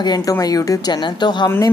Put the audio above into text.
Again to my YouTube channel. तो हमने